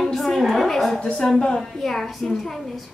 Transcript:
Same time as December. Yeah, same time as.